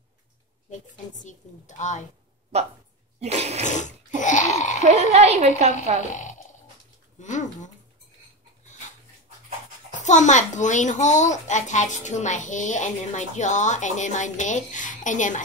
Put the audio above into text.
Makes sense you can die. But where did that even come from? Mm-hmm. From my brain hole attached to my hair, and then my jaw, and then my neck, and then my